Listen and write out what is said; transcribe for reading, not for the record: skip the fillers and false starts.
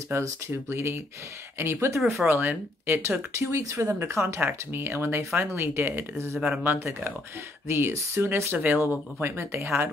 Predisposed to bleeding. And he put the referral in. It took 2 weeks for them to contact me. And when they finally did, this was about a month ago, the soonest available appointment they had